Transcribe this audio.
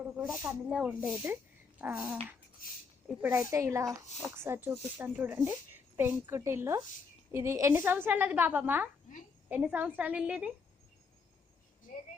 కూడా కందులే ఉండేది. ఇప్పుడైతే ఇలా ఒకసారి చూపిస్తాను చూడండి పెంకుటిల్లు. ఇది ఎన్ని సంవత్సరాలు అది బాబమ్మ? ఎన్ని సంవత్సరాలు ఇల్లు ఇది?